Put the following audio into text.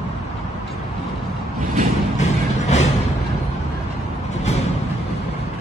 (no speech)